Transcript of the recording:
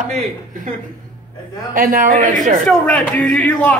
Me. And now we're red shirt. You're still red, dude. You lost.